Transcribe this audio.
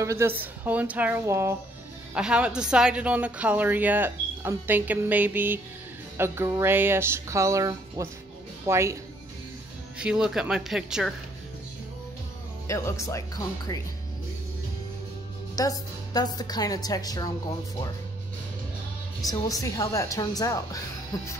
Over this whole entire wall. I haven't decided on the color yet. I'm thinking maybe a grayish color with white. If you look at my picture, it looks like concrete. That's the kind of texture I'm going for. So we'll see how that turns out.